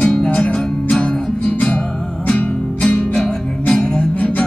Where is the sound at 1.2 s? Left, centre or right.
Centre.